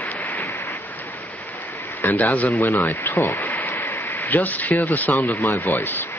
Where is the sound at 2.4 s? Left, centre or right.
Left.